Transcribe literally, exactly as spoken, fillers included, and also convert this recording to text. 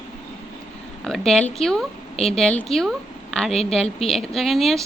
আবার del Q, এই del Q R এই ডেল পি এক জায়গায় নিয়ে।